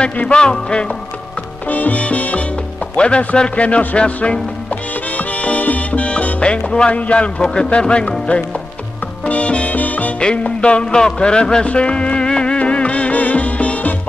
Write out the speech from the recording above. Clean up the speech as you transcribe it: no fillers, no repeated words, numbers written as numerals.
Equivoque, puede ser que no sea así, pero hay algo que te vende y no lo quieres decir.